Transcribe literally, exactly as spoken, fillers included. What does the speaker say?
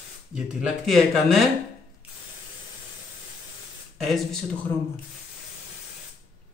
Γιατί λακ τι έκανε; Έσβησε το χρώμα.